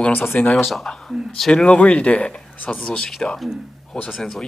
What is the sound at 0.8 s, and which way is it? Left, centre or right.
Speech, centre.